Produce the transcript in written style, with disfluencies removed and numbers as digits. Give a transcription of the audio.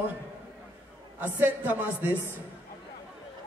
I St. Thomas this.